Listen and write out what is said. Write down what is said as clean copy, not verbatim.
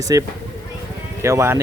40 เขียวหวาน